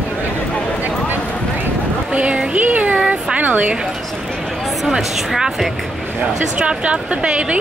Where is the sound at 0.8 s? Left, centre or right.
Right.